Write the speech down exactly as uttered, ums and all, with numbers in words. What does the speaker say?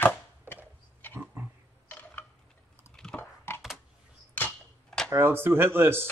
All right, let's do hit list.